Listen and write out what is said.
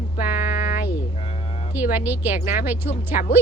ไป ครับ ที่วันนี้แจกน้ำให้ชุ่มฉ่ำอุ๊ย